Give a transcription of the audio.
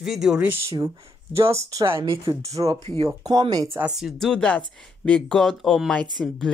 Video reach you, just try make you drop your comment. As you do that, may God Almighty bless.